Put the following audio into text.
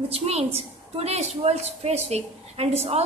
Which means today is World Space Week and is